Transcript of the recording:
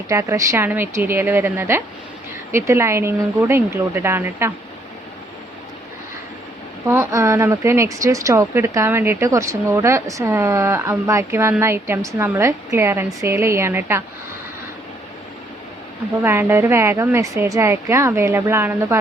ക്രഷാണ് material വരുന്നത്. വിത്ത് ലൈനിങ്ങും കൂടെ ഇൻക്ലൂഡഡ് ആണ് കേട്ടോ. അപ്പോൾ നമുക്ക് നെക്സ്റ്റ് സ്റ്റോക്ക് എടുക്കാൻ വേണ്ടിയിട്ട് കുറച്ചും കൂടെ ബാക്കി വന്ന ഐറ്റംസ് നമ്മൾ ക്ലിയറൻസ് സെയിൽ ചെയ്യാണ് കേട്ടോ. അപ്പോൾ വേണ്ടവർ വേഗം മെസ്സേജ് അയക്കുക, അവൈലബിൾ ആണെന്ന്.